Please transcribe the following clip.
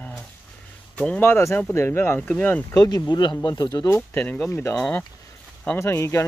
동마다 생각보다 열매가 안 크면 거기 물을 한번 더 줘도 되는 겁니다. 항상 얘기하는.